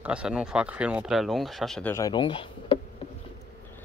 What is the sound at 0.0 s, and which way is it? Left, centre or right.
Speech, centre.